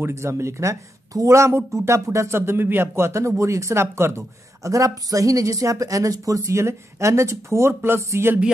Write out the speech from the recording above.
Board exam में लिखना है। थोड़ा बहुत टूटा फूटा शब्द में भी आपको आता है ना, वो रिएक्शन आप कर दो। अगर आप सही नहीं, जैसे यहाँ पे NH4Cl है, NH4 plus Cl भी।